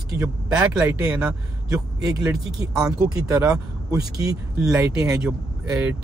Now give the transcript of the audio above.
की जो बैक लाइटें हैं ना, जो एक लड़की की आंखों की तरह उसकी लाइटें हैं जो।